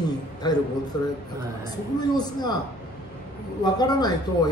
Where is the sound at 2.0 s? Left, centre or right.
Centre.